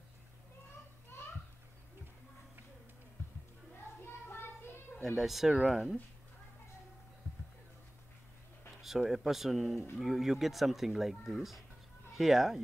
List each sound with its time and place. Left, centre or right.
3.7 s a sound: left
5.0 s speech: centre
8.8 s speech: centre